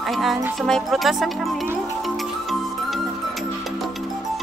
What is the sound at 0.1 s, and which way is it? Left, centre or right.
Speech, centre.